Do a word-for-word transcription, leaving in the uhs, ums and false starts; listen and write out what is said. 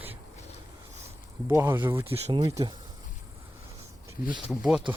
Бога в животі шануйте. Чиюсь роботу.